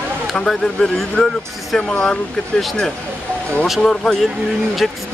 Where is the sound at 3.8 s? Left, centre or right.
Centre.